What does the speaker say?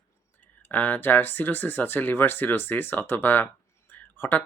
যার সিরোসিস আছে, liver cirrhosis অথবা হঠাৎ।